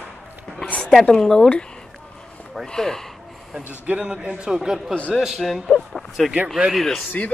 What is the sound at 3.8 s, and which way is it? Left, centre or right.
Speech, right.